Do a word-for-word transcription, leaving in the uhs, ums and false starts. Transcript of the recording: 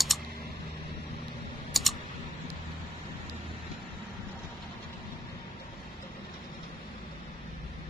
(no speech)